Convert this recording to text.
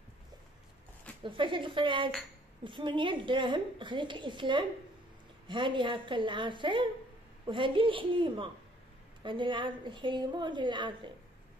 لقيت هاد القريعات ب8 دراهم، خديت الإسلام. هذه هكا العصير وهذه الحليبه، هذه الحليبه وهذه العصير.